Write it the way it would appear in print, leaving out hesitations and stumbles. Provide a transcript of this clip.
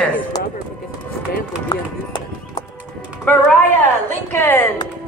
Mariah Lincoln.